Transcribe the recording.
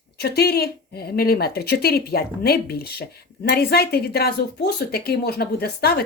4 мм, 4-5, не більше. Нарізайте відразу в посуд, який можна буде ставити.